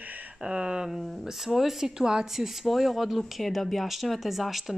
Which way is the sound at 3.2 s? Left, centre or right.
Centre.